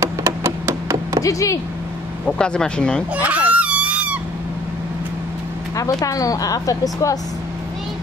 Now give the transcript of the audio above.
Gigi! Ou kraze machin nan wi. A pantalon a fè kriskòs.